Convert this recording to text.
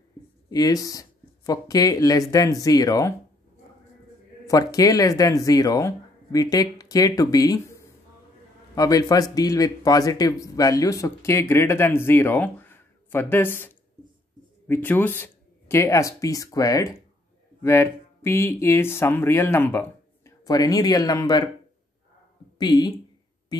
is for k less than 0. For k less than 0, we take k to be, we'll first deal with positive values, so k greater than 0. For this, we choose k as p squared, where p is some real number. For any real number p, p